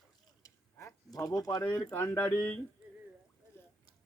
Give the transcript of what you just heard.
ভবপাড়ের কাণ্ডারি।